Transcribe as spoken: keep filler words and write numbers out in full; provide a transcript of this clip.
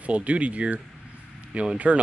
Full duty gear, you know, and turn.